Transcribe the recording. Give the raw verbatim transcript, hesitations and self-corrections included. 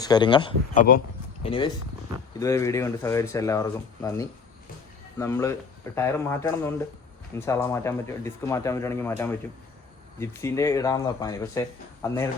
കാര്യങ്ങൾ. അപ്പം എനിവേസ്, ഇതുവരെ വീഡിയോ കണ്ട് സഹകരിച്ച എല്ലാവർക്കും നന്ദി. നമ്മൾ ടയർ മാറ്റണമെന്നുണ്ട്, ഇൻഷാല്ലാ മാറ്റാൻ പറ്റും. ഡിസ്ക് മാറ്റാൻ പറ്റുവാണെങ്കിൽ മാറ്റാൻ പറ്റും. ജിപ്സീന്റെ ഇടാമെന്ന് പ്ലാൻ, പക്ഷേ അന്നേരം.